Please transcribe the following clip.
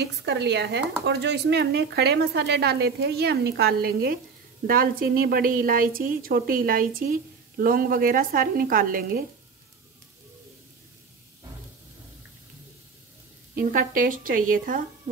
Mix कर लिया है और जो इसमें हमने खड़े मसाले डाले थे ये हम निकाल लेंगे। दालचीनी, बड़ी इलायची, छोटी इलायची, लौंग वगैरह सारे निकाल लेंगे। इनका टेस्ट चाहिए था।